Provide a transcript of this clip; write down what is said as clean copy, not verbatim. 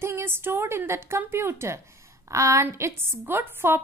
Is stored in that computer, and it's good for